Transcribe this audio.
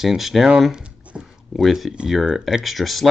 Cinch down with your extra slack.